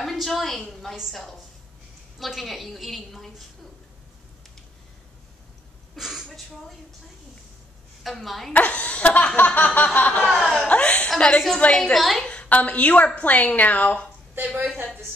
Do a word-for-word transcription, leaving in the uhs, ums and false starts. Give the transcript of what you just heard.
I'm enjoying myself looking at you eating my food. Which role are you playing? Am I? Am That I still playing explains it. mine? Um, you are playing now. They both have this.